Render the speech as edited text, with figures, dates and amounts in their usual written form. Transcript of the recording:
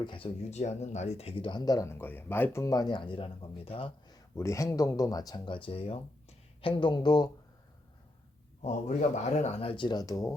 계속 유지하는 말이 되기도 한다라는 거예요. 말뿐만이 아니라는 겁니다. 우리 행동도 마찬가지예요. 행동도 우리가 말은 안 할지라도.